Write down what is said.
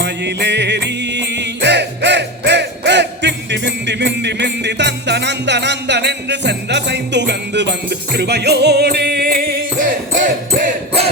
மயிலேறி திந்தி மிந்தி மிந்தி மிந்தி தந்த நந்த நந்தன் என்று சென்ற சைந்துகந்து வந்து கிருபையோடே.